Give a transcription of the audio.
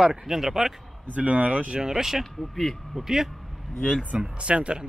Дендропарк. Зеленая роща. Зеленая роща. УПИ. УПИ. Ельцин. Центр.